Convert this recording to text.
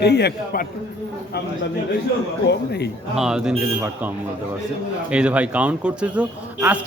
এই এক পাট আমদানি কম নেই। হ্যাঁ, দিনকে দিন পাট কম বলতে পারছি। এই যে ভাই কাউন্ট করছে তো আজকে।